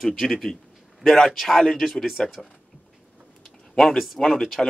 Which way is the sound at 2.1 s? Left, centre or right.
Centre.